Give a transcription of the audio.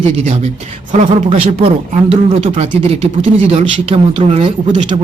দিতে হবে। ফলাফল প্রকাশের পরও আন্দোলনরত প্রার্থীদের একটি প্রতিনিধি দল শিক্ষা মন্ত্রণালয়ের উপদেষ্টা।